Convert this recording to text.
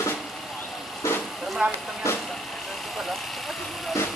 Pero malapit lang yan. Ito pala.